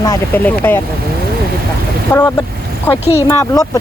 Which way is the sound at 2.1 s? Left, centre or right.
Centre.